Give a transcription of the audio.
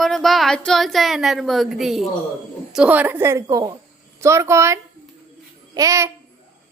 बा चोचा येणार मग अगदी चोरासारखो. चोर कोण? ए.